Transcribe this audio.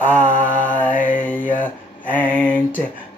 I ain't.